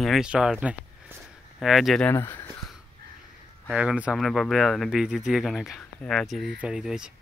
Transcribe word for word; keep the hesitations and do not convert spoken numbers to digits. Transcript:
भी स्टार्ट ने। एह् जेह्ड़े न एह् सामने बाबे ने बीज दित्ती ऐ कनक, एह् जेह्ड़ी पैली दे बिच।